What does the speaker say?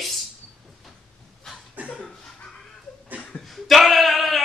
Da da da da.